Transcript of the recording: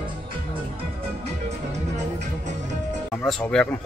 আমরা সবে এখন।